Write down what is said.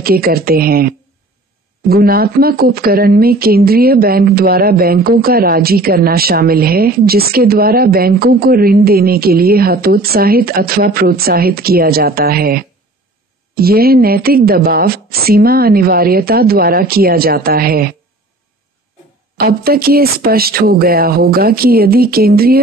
के करते हैं। गुणात्मक उपकरण में केंद्रीय बैंक द्वारा बैंकों का राजी करना शामिल है, जिसके द्वारा बैंकों को ऋण देने के लिए हतोत्साहित अथवा प्रोत्साहित किया जाता है। यह नैतिक दबाव, सीमा अनिवार्यता द्वारा किया जाता है। अब तक ये स्पष्ट हो गया होगा कि यदि केंद्रीय